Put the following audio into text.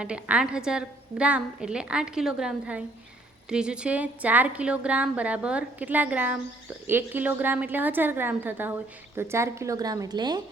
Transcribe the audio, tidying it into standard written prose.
માટે 8000 ગ્રામ એટલે 8 કિલોગ્રામ થાય. ત્રીજું છે, 4 કિલોગ્રામ બરાબર કેટલા ગ્રામ? તો 1 કિલોગ્રામ એટલે 1000 ગ્રામ થતા હોય, તો 4 કિલોગ્રામ એટલે